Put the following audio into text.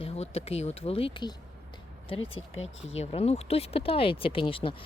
От такий от великий. 35 євро. Ну, хтось питається, звісно.